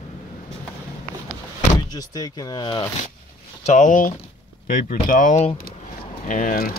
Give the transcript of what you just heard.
We just taking a towel, paper towel, and